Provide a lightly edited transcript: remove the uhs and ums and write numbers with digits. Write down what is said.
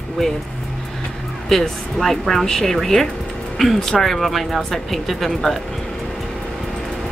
With this light brown shade right here. Sorry about my nails, I painted them, but.